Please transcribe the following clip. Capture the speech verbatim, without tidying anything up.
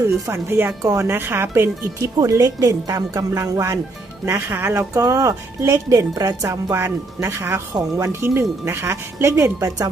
รือฝันพยากรณ์นะคะเป็นอิทธิพลเลขเด่นตามกำลังวันนะคะแล้วก็เลขเด่นประจำวันนะคะของวันที่หนึ่งนะคะเลขเด่นประจำ